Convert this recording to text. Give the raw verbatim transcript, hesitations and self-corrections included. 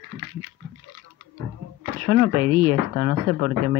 Yo no pedí esto, no sé por qué me